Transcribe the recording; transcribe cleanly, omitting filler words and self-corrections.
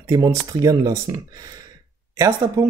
demonstrieren lassen. Erster Punkt.